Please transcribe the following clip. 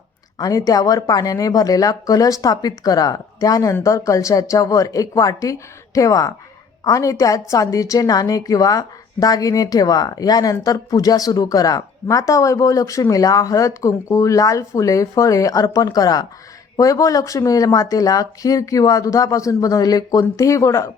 आणि त्यावर पाण्याने भरलेला कलश स्थापित करा. त्यानंतर कलशाच्या वर एक वाटी ठेवा आणि त्यात चांदीचे नाणे किंवा दागिने ठेवा. यानंतर पूजा सुरू करा. माता वैभव लक्ष्मीला हळद, कुंकू, लाल फुले, फळे अर्पण करा. वैभव लक्ष्मी मातेला खीर किंवा दुधापासून बनवलेले कोणतेही गोड.